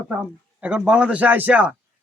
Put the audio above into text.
এখন বাংলাদেশে আইসা।